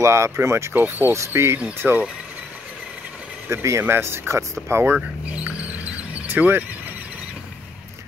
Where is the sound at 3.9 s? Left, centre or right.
Right.